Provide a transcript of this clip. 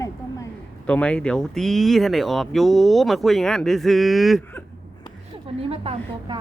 ตัวใหม่ ตัวไหมเดี๋ยวตีท่านได้ออกอยู่มาคุยงานซื่อ วันนี้มาตามตัวเก่า